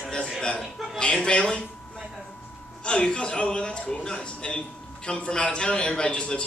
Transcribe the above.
That's that. And family? My cousin. Oh, your cousin. Oh, well, that's cool. Nice. And you come from out of town, or everybody just lives